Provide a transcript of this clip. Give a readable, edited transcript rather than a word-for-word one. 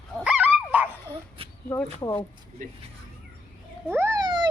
জল খাওয়াও।